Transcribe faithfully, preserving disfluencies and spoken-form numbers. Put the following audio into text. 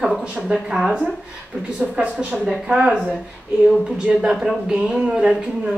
Com a chave da casa, porque se eu ficasse com a chave da casa, eu podia dar pra alguém no horário que ele não.